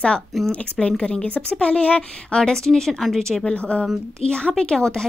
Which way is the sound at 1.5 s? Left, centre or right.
Left.